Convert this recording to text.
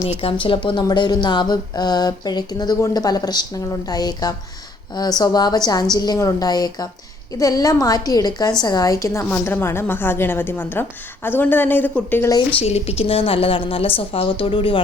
ചിലപ്പോൾ നമ്മുടെ ഒരു നാവ് പിഴയ്ക്കുന്നത് കൊണ്ട് പല പ്രശ്നങ്ങളുണ്ടായേക്കാം, സ്വഭാവ ചാഞ്ചല്യങ്ങളുണ്ടായേക്കാം. ഇതെല്ലാം മാറ്റിയെടുക്കാൻ സഹായിക്കുന്ന മന്ത്രമാണ് മഹാഗണപതി മന്ത്രം. അതുകൊണ്ട് തന്നെ ഇത് കുട്ടികളെയും ശീലിപ്പിക്കുന്നത് നല്ലതാണ്. നല്ല സ്വഭാവത്തോടു കൂടി.